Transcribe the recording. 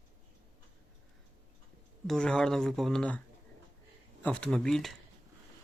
Дуже гарно виповнена автомобіль.